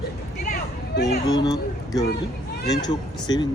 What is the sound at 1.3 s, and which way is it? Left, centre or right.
Speech, centre.